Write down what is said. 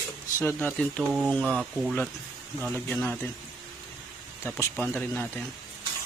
Sunod natin itong coolant. Lalagyan natin. Tapos paandarin natin.